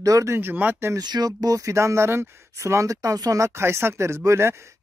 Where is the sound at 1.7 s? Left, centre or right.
Right.